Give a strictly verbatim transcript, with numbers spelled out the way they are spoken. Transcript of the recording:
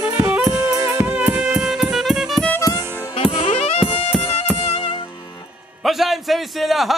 Бажаємо це весілля.